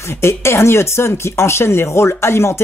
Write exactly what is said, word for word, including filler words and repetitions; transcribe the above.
Et Ernie Hudson qui enchaîne les rôles alimentaires.